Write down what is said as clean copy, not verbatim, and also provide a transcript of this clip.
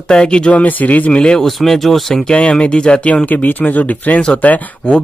है कि जो हमें सीरीज मिले उसमें जो संख्याएं हमें दी जाती है उनके बीच में जो डिफरेंस होता है वो।